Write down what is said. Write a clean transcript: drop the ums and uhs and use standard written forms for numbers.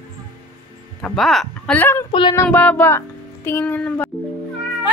Taba. Hala, ang pula ng baba. Tingin nga ng baba.